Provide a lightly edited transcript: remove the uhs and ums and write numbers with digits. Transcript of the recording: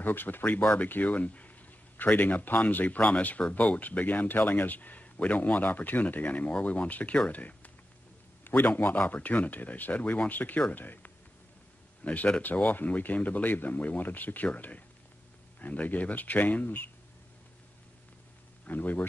Hooks with free barbecue and trading a Ponzi promise for votes, began telling us, we don't want opportunity anymore, we want security. We don't want opportunity, they said, we want security. And they said it so often we came to believe them. We wanted security. And they gave us chains, and we were